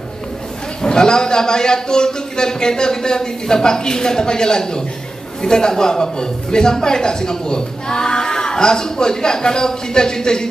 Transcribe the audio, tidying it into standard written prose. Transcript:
Kalau dah bayar tol tu, kita kereta kita parking kat tepi jalan tu. Kita tak buat apa-apa. Boleh sampai tak Singapura? Ah, serupa juga kalau kita cerita-cerita.